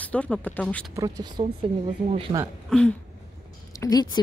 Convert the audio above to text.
Сторону, потому что против солнца невозможно. Видите,